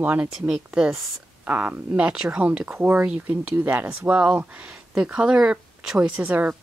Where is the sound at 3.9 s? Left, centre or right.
Centre.